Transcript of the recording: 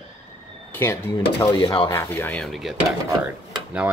Can't even tell you how happy I am to get that card. Now.